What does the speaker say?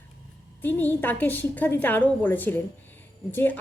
তিনি তাকে শিক্ষা দিতে আরও বলেছিলেন যে।